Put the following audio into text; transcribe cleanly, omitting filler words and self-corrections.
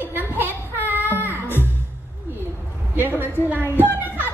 น้ำเพชรค่ะ เจ๊คนนั้นชื่ออะไร โทษนะคะ